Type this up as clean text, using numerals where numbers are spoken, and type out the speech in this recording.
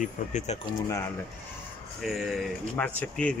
Di proprietà comunale. Il marciapiede.